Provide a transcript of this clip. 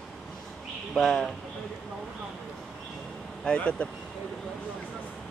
បាទហើយទស្សន។